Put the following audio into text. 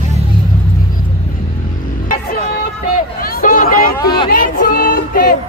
Ćute, studenti ne ćute.